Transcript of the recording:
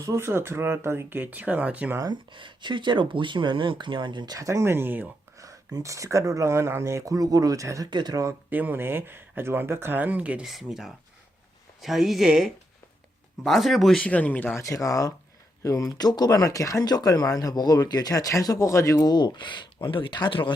소스가 들어갔다는 게 티가 나지만 실제로 보시면은 그냥 완전 자장면이에요. 치즈가루랑은 안에 골고루 잘 섞여 들어갔기 때문에 아주 완벽한 게 됐습니다. 자, 이제 맛을 볼 시간입니다. 제가 좀 조그만하게 한 젓갈만 다 먹어볼게요. 제가 잘 섞어가지고 완벽히 다 들어갔.